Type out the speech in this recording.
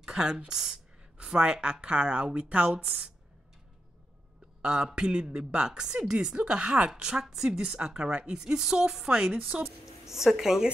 Can't fry akara without peeling the back. See this, look at how attractive this akara is. It's so fine, it's so. So can you